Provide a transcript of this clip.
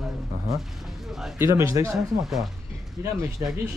Аҳа. Ира мешидагиш чанд сум, ака? Ира мешидагиш.